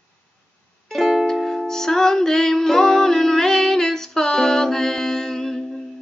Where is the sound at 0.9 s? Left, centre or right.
Centre.